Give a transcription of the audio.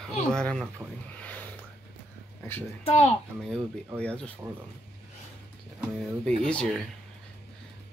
I'm glad I'm not playing. Actually, Stop. I mean, it would be. Oh yeah, there's four of them. I mean, it would be easier.